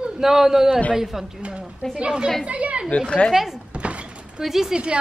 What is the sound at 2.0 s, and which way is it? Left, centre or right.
Speech, right.